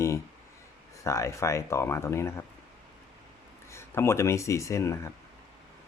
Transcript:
สายไฟต่อมาตรงนี้นะครับ ทั้งหมดจะมี 4 เส้นนะครับ